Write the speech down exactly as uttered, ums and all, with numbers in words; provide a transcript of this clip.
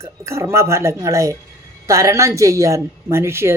കർമ്മഫലങ്ങളെ തരണം ചെയ്യാൻ മനുഷ്യർ.